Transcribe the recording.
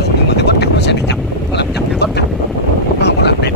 Nhưng mà cái vết cắt nó sẽ bị chập, nó làm chập cái vết cắt, nó không có làm đẹp.